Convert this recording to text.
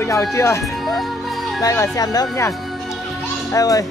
Nhau chưa? Đây vào xem lớp nha. Đây rồi.